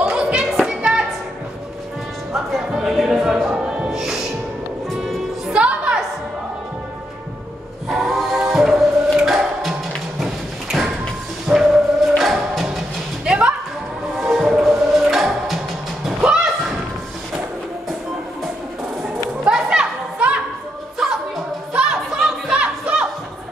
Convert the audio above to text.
Omuz genişliğinde aç. Sağ baş. Devam. Koş. Başla. Sağ. Sol. Sağ, sol, sağ, sol.